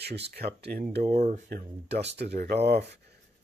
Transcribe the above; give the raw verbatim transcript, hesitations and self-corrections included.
Kept indoor, you know, dusted it off.